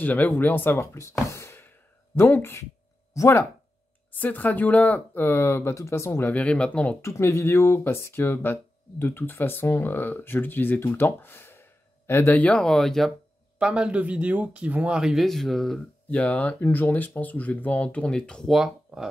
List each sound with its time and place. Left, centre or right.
0.0 s speech: left
0.7 s speech: left
4.1 s speech: left
6.3 s speech: centre
7.0 s speech: left; by 13.1 s centre
13.6 s speech: centre
16.1 s speech: centre
18.9 s a sound: centre